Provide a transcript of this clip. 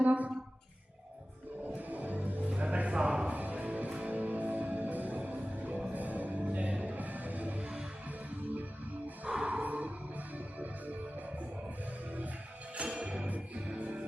Я так само.